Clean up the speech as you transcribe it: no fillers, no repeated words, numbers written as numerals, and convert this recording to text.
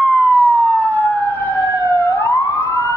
(no speech)